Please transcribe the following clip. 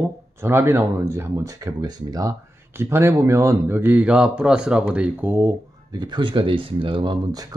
전압이 나오는지 한번 체크해 보겠습니다. 기판에 보면 여기가 플러스라고 돼 있고 이렇게 표시가 되어 있습니다. 그럼 한번 체크.